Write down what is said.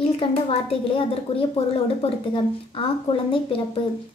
கீழ்கண்ட வார்த்தைகளை அதற்குரிய பொருளோடு பொருத்துக. ஆ. குழந்தை பிறப்பு.